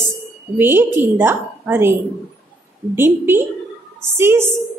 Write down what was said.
Wet in the rain. Dimpy sees.